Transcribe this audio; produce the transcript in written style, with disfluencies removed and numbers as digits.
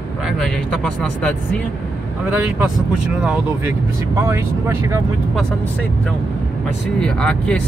Praia Grande, a gente tá passando na cidadezinha. Na verdade a gente passa, continuando na rodovia aqui principal, a gente não vai chegar muito passando no centrão. Mas se aqui é